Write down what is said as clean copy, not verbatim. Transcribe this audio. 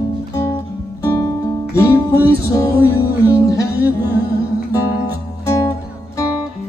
If I saw you in heaven.